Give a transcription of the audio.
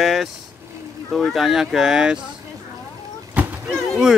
Guys, tuh ikannya guys. Wih.